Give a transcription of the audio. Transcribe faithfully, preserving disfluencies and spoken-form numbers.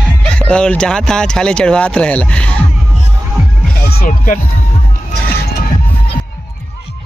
और जहाँ तहाँ खाली चढ़वात रहेला। शॉर्टकट।